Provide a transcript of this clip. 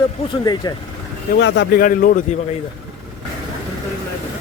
पुसून द्यायचे आहे. तेव्हा आता आपली गाडी लोड होती बघा इथं.